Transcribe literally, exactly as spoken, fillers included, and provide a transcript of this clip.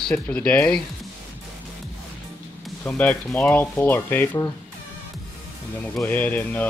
Sit for the day. Come back tomorrow, pull our paper, and then we'll go ahead and uh,